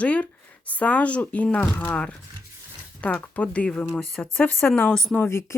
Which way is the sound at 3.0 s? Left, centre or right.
Left.